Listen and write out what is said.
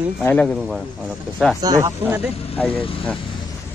Aila gídung baru. Odokké sa. Sa, appíngé dei. Ai, ai.